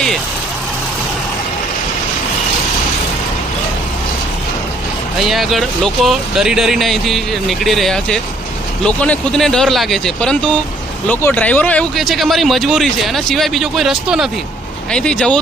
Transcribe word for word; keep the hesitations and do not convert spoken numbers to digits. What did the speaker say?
અહીંયા આગળ લોકો ડરી ડરીને અહીંથી નીકળી રહ્યા છે. લોકોને ખુદને ડર લાગે છે, પરંતુ લોકો, ડ્રાઈવરો એવું કહે છે કે અમારી મજબૂરી છે, એના સિવાય બીજો કોઈ રસ્તો નથી અહીંથી જવું.